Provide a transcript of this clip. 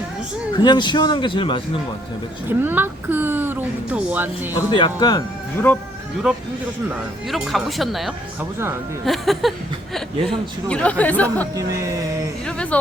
무슨 그냥 시원한 게 제일 맛있는 것 같아요, 맥주. 덴마크로부터 왔네요. 아, 근데 약간 유럽 향기가 좀 나요. 유럽 뭔가. 가보셨나요? 가보진 않았는데 예상치로 약간 유럽 느낌의 유럽에서.